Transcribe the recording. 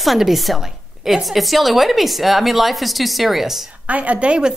Fun to be silly. It's the only way to be. I mean, life is too serious. A day with